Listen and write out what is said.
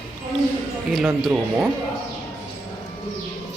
ಇಲ್ಲೊಂದು ರೂಮು.